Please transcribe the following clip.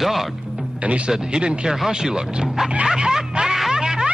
Dog. And he said he didn't care how she looked.